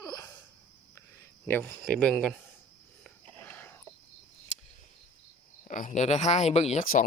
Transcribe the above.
เดี๋ยวไปเบิ่งก่อน เดี๋ยวถ้าให้เบิ่งอีกจักสอง